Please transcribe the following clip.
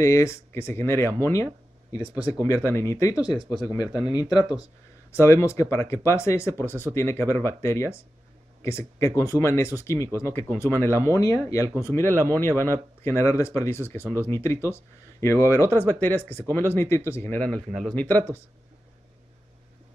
Es que se genere amonia y después se conviertan en nitritos y después se conviertan en nitratos. Sabemos que para que pase ese proceso tiene que haber bacterias que consuman esos químicos, ¿no? Que consuman el amonia y al consumir el amonia van a generar desperdicios que son los nitritos y luego va a haber otras bacterias que se comen los nitritos y generan al final los nitratos.